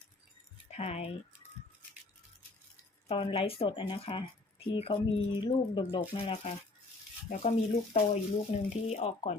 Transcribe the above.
ถ่าย ตอนไลฟ์สดอะนะคะ ที่เขามีลูกดกๆนั่นแหละค่ะ แล้วก็มีลูกโตอีกลูกหนึ่งที่ออกก่อน